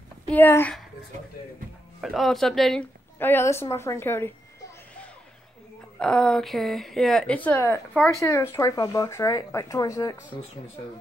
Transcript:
Yeah. It's updating. Oh, it's updating. Oh yeah, this is my friend Cody. Okay, yeah, it's a Far City is 25 bucks, right? Like 26. It was 27.